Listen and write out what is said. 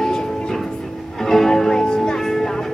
By the way, she got stopped.